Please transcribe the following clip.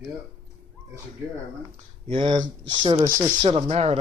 Yep. That's your girl, man. Yeah, shoulda married.